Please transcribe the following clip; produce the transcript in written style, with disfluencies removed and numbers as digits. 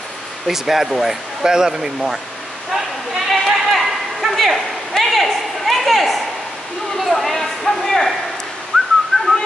He's a bad boy, but I love him even more. Come here! Angus! Angus! You little ass, come here! Come here!